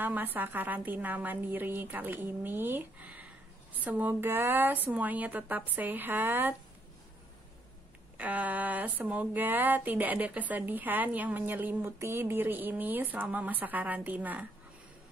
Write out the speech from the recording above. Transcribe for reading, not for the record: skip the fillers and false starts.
Masa karantina mandiri kali ini. Semoga semuanya tetap sehat. Semoga tidak ada kesedihan yang menyelimuti diri ini selama masa karantina.